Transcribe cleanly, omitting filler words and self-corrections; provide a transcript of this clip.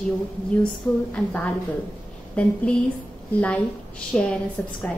Useful and valuable, then please like, share and subscribe.